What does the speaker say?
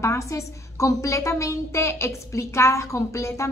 Bases completamente explicadas, completamente.